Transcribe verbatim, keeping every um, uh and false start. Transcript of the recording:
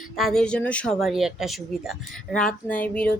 তাদের জন্য সবারই একটা সুবিধা। রাত নাই বিরতি।